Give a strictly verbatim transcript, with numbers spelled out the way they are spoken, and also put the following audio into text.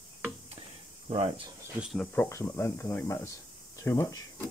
Right, so just an approximate length, I don't think it matters too much.